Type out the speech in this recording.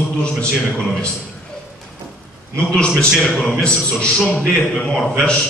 Nuk duhesh me qenë ekonomist. Nuk duhesh me qenë ekonomist sepse është shumë lehtë me marrë vesh.